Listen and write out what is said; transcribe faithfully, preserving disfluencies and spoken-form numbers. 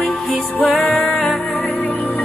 His word.